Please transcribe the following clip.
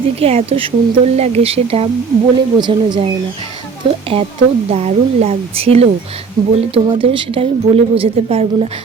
দিকে এত সুন্দর লাগে সেটা বলে বোঝানো যায় না। তো এত দারুণ লাগছিল বলে তোমাদেরও সেটা আমি বলে বোঝাতে পারবো না।